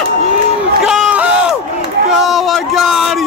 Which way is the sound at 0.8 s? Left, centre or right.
Centre.